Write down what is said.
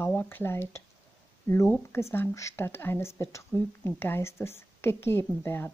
Trauerkleid, Lobgesang statt eines betrübten Geistes gegeben werden.